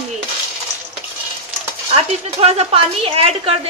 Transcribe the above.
आप इसमें थोड़ा सा पानी ऐड कर।